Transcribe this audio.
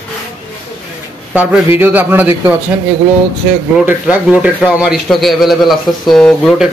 তারপরে ভিডিওতে আপনারা দেখতে পাচ্ছেন এগুলো হচ্ছে গ্লোটেট্রা। গ্লোটেট্রা আমার স্টকে অ্যাভেলেবেল আছে। সো গ্লোটেট্রা।